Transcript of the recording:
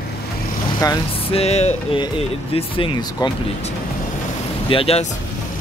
I can say this thing is complete. They are just